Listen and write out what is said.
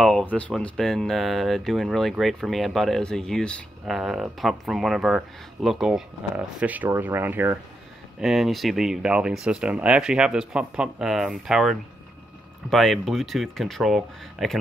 This one's been doing really great for me. I bought it as a used pump from one of our local fish stores around here. And you see the valving system. I actually have this pump powered by a Bluetooth control. I can